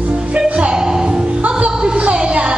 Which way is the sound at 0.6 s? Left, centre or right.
Centre.